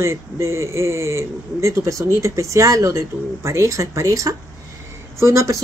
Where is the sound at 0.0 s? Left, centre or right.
Right.